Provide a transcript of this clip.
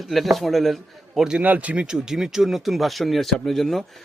Latest মডেলের original জিমিচুর নতুন version নিয়ে আসছে আপনার জন্য।